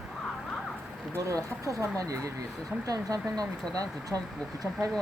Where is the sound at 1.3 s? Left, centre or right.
Right.